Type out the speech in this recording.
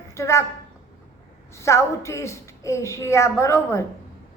Truck south east एशियाबरोबर.